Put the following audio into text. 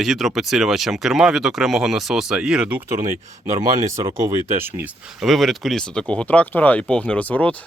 Гідропідсилювачем керма від окремого насоса і редукторний нормальний 40-й теж міст. Виворіт коліса такого трактора і повний розворот.